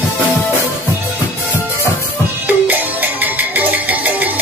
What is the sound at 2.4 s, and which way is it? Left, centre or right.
Music, right.